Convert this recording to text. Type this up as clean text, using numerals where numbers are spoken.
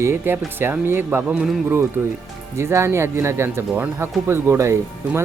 त्यापेक्षा मी एक बाबा म्हणून ग्रो होतोय. जिजा आणि आदिनाथ यांचा बॉन्ड हा खूपच गोड आहे. तुम्हाला.